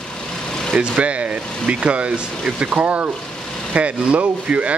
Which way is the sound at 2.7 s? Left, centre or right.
Right.